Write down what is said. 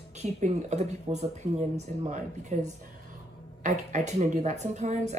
Keeping other people's opinions in mind, because I tend to do that sometimes.